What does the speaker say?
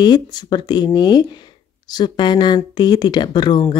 Seperti ini supaya nanti tidak berongga.